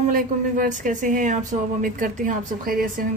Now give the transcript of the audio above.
अस्सलामुअलैकुम व्यूअर्स, कैसे हैं आप सब? उम्मीद करती हूँ आप सब खैरियत से होंगे।